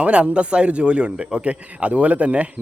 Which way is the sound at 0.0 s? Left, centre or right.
Right.